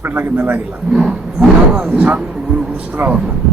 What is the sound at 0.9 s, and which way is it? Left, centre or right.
Speech, centre.